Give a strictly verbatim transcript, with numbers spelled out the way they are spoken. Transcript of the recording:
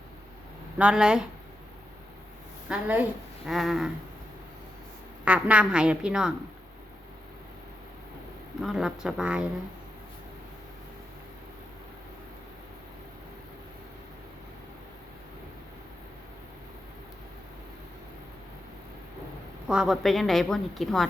นอนเลย นอนเลย อ่า อาบน้ำให้พี่น้อง นอนหลับสบายเลย พอบ่เป็นจั่งใดบ่นี่คิดฮอด